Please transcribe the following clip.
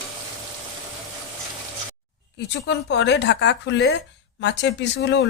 কিছুক্ষণ পরে ঢাকা খুলে মাছের পিসগুলো।